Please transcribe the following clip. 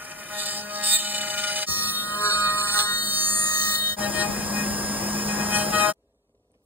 (no speech)